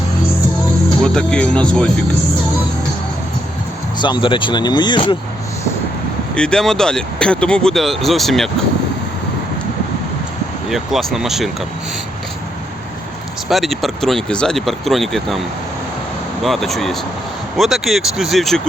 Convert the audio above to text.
Ось такий у нас гольфік. Сам, до речі, на ньому їжджу. І йдемо далі. Тому буде зовсім як класна машинка. Спереді парктроніки, ззаді парктроніки, там багато чого є. Отакий ексклюзивчик.